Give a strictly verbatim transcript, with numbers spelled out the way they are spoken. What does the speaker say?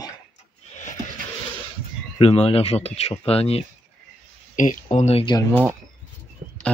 Le mâle argenté de Champagne. Et on a également